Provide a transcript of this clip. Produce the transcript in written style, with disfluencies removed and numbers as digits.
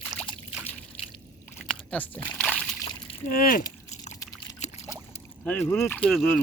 আস্তে। আরে হুরুত করে ধর।